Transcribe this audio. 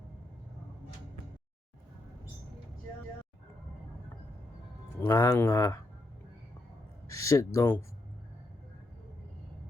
55 83။